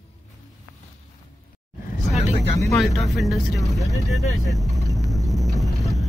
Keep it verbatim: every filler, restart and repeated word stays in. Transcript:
Starting point of Indus River.